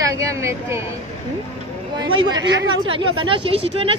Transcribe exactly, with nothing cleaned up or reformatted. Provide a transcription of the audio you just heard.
Waigua tũraruta nyũmba nacio ici twĩna.